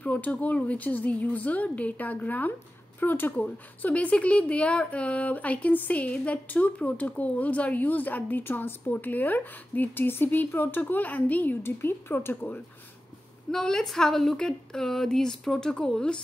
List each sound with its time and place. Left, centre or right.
0.0 s a woman's voice: centre
13.5 s a woman's voice: centre